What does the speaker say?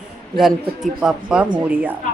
Ganapati Bappa Moriya.